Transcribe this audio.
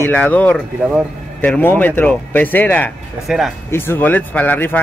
Ventilador, termómetro, pecera y sus boletos para la rifa.